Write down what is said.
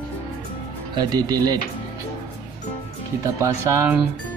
HDD LED. Kita pasang.